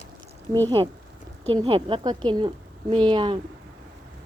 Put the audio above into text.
มีเห็ด กินเห็ดแล้วก็กินมี